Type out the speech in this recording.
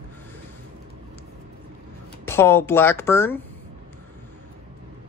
Paul Blackburn.